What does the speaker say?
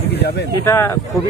এটা খুবই।